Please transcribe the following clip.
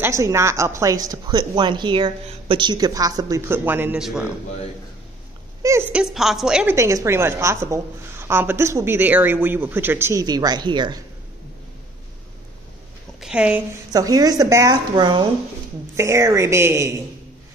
Actually not a place to put one here, but you could possibly put one in this room. It's possible. Everything is pretty much possible. But this will be the area where you would put your TV right here. Okay, so here's the bathroom. Very big.